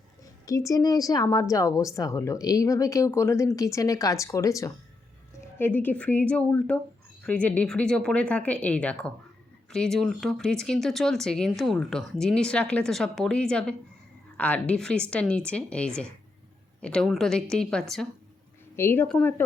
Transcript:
কিচেনে এসে আমার যা অবস্থা হলো, এইভাবে কেউ কোনোদিন কিচেনে কাজ করেছো? এদিকে ফ্রিজও উল্টো, ফ্রিজে ডিপ ফ্রিজ ওপরে থাকে। এই দেখো ফ্রিজ উল্টো, ফ্রিজ কিন্তু চলছে কিন্তু উল্টো, জিনিস রাখলে তো সব পড়েই যাবে। আর ডিপ ফ্রিজটা নিচে, এই যে এটা উল্টো দেখতেই পাচ্ছ। এই রকম একটা।